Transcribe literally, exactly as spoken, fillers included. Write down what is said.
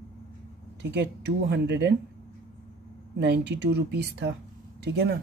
ठीक है, two hundred and ninety two rupees था, ठीक है ना।